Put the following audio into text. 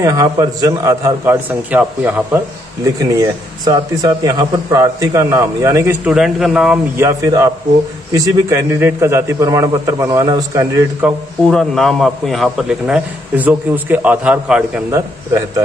यहाँ पर जन आधार कार्ड संख्या आपको यहाँ पर लिखनी है। साथ ही साथ यहाँ पर प्रार्थी का नाम यानी कि स्टूडेंट का नाम या फिर आपको किसी भी कैंडिडेट का जाति प्रमाण पत्र बनवाना है उस कैंडिडेट का पूरा नाम आपको यहाँ पर लिखना है जो कि उसके आधार कार्ड के अंदर रहता है।